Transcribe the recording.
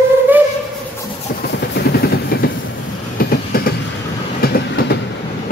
(no speech)